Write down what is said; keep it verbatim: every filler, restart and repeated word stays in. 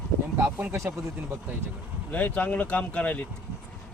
नेमकं आपण कशा पद्धतीने बघता याच्याकडे? लय चांगलं काम करायले.